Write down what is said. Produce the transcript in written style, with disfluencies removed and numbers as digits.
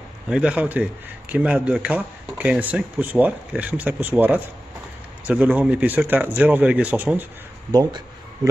هكذا خاوتي، كيما هاد le cas كاين 5 poussoirs، كاين 5 poussoir ات زادوا لهم épaisseur تاع 0.60 donc.